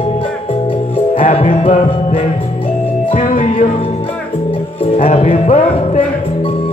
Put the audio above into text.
Happy birthday to you. Happy birthday.